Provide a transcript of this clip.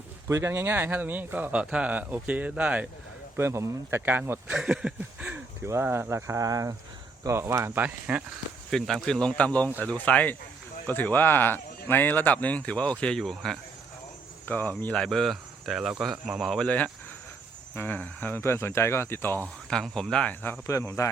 คุยกันง่ายๆครับตรงนี้ก็ถ้าโอเคได้เพื่อนผมจัดการหมด ถือว่าราคาก็ว่ากันไปฮะขึ้นตามขึ้นลงตามลงแต่ดูไซส์ก็ถือว่าในระดับหนึ่งถือว่าโอเคอยู่ฮะ ก็มีหลายเบอร์ แต่เราก็เหมาๆไปเลยฮะ ถ้าเพื่อนๆสนใจก็ติดต่อทางผมได้ถ้าเพื่อนผมได้